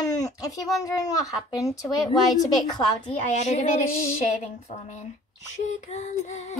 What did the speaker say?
If you're wondering what happened to it, why it's a bit cloudy, I added a bit of shaving foam in. Jiggly.